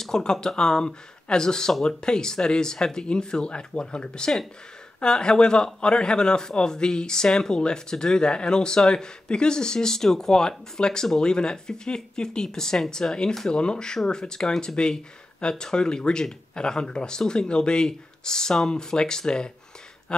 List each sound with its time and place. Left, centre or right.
0.0 s a man's voice: centre